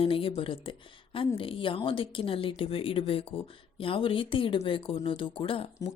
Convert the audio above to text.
ಮನೆಗೆ ಬರುತ್ತೆ. ಅಂದರೆ ಯಾವ ದಿಕ್ಕಿನಲ್ಲಿ ಇಡಬೇಕು, ಯಾವ ರೀತಿ ಇಡಬೇಕು ಅನ್ನೋದು ಕೂಡ ಮುಖ್ಯ.